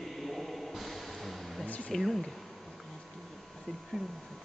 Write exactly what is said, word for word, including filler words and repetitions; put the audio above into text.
La suite est longue. C'est le plus long en fait.